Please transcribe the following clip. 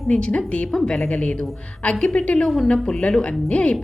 ప్రయత్నించిన దీపం వెలగలేదు. అగ్గిపెట్టెలో ఉన్న పుల్లలు అన్నీ.